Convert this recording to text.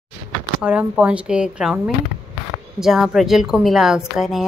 और हम पहुंच गए ग्राउंड में, जहां प्रज्वल को मिला उसका नया।